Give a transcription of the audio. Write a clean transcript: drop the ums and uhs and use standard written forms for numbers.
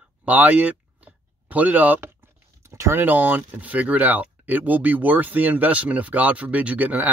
Buy it, put it up, turn it on, and figure it out. It will be worth the investment if, God forbid, you get in an